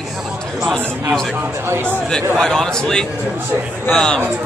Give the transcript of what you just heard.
Have a ton of music that, quite honestly,